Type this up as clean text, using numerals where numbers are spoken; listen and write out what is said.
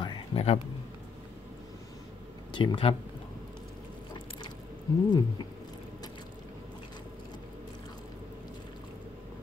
นะครับ ชิมครับ